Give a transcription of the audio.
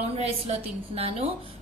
రైస్లో తింటున్నాను.